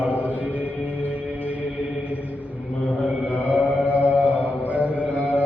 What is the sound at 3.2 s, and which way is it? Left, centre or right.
Mantra, right.